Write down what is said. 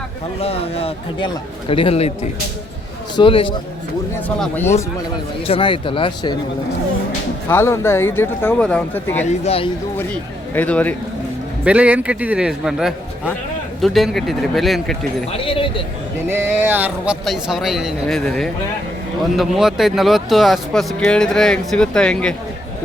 ಅಲ್ಲ, ಕಡಿಯಲ್ಲ. ಕಡಿಹಲ್ಲ ಐತಿ. ಸೋಲು ಎಷ್ಟು? ಮೂರನೇ ಸಲ, ವಯಸ್ಸು ಒಳ್ಳೆ ಒಳ್ಳೆ ವಯಸ್ಸು. ಚೆನ್ನಾಗಿತ್ತಲ್ಲ ಶೈನ್ ಎಲ್ಲ. ಹಾಲು ಒಂದು 5 ಲೀಟ್ರ್ ತಗೋಬೋದಾ ಒಂದು ಸತಿಗೆ? 5, 5.5. 5.5. ಬೆಲೆ ಏನು ಕಟ್ಟಿದ್ದೀರಿ ಯಜಮಾನ್ರೆ? ದುಡ್ಡು ಏನು ಕಟ್ಟಿದ್ರಿ? ಬೆಲೆ ಏನು ಕಟ್ಟಿದ್ದೀರಿ? ಬೆಲೆ 65,000 ಹೇಳಿನಿ. ಹೇಳಿದಿರಿ. ಒಂದು 35, 40 ಆಸ್ಪಾಸ್ ಕೇಳಿದರೆ ಹೆಂಗೆ ಸಿಗುತ್ತಾ, ಹೆಂಗೆ?